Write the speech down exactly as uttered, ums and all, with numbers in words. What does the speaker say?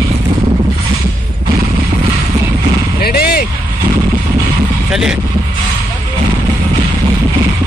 Ready, चलिए।